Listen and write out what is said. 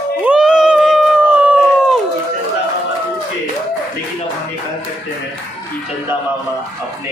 चंदा मामा दूर के, लेकिन अब हम ये कह सकते हैं कि चंदा मामा अपने।